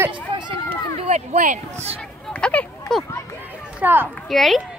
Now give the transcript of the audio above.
This person who can do it wins. Okay, cool. So, you ready?